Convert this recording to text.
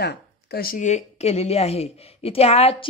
कशी केलेली आहे. इथे हा.